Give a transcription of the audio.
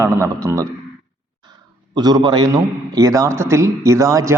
നടത്തുന്നത്. ഹുസൂർ പറയുന്നു, യഥാർത്ഥത്തിൽ ഇദാ.